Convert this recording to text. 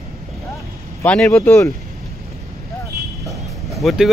পানির বোতল ভর্তি।